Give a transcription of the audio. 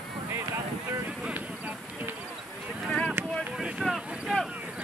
Hey, about the 30, about the 30. 6.5, boys. Finish up. Let's go.